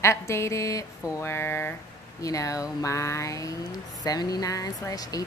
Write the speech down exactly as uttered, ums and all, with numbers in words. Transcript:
Updated for, you know, my seventy-nine slash eighty.